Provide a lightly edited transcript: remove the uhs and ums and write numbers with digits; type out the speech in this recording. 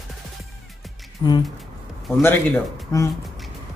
1.5 kilo.